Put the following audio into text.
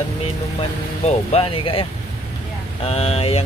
Minuman boba nih, Kak, ya. Ya. Yang